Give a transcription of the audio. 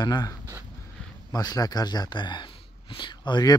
है ना मसला कर जाता है। और ये।